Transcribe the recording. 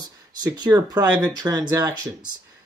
secure private transactions.